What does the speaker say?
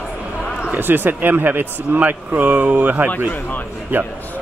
Okay, so you said MHEV, it's micro hybrid. Micro hybrid, yes.